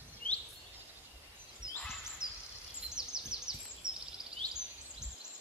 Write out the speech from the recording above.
(no speech)